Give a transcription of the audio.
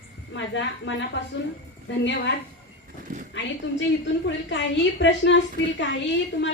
माझा मनापासून धन्यवाद. आणि तुमचे इथून पुढील काही प्रश्न असतील, काही तुम्हाला.